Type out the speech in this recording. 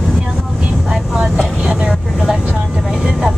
Handheld games, iPods, any other approved electronic devices have